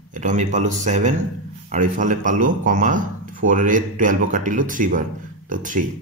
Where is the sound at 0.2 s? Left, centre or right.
Right.